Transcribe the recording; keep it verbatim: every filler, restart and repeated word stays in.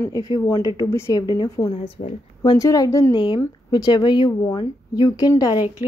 If you want it to be saved in your phone as well. Once you write the name, whichever you want, you can directly